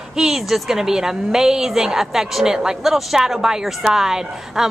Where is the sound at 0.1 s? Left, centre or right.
Centre.